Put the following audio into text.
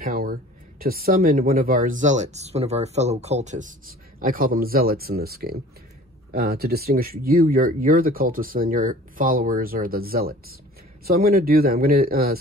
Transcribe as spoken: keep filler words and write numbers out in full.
Power to summon one of our zealots, one of our fellow cultists. I call them zealots in this game, uh, to distinguish you, you're, you're the cultist, and your followers are the zealots. So I'm gonna do that. I'm gonna uh,